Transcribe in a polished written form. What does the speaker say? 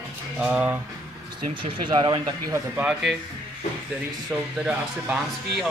A s tím přišly zároveň takovýhle tepláky, které jsou teda asi pánský, ale